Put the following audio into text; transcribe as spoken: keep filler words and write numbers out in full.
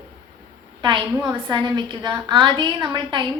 ടൈമും അവസാനം വെക്കുക. ആദ്യമേ നമ്മൾ ടൈം.